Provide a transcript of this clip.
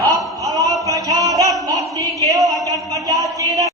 พรรคพลังประชารัฐ พรรคสีเขียว อาจารย์ปัญญา จีนะ